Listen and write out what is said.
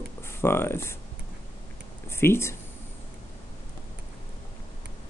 5 feet.